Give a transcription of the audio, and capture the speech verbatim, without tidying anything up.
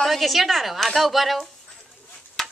તો કે શેઠા રહો, આગા ઉભા રહો.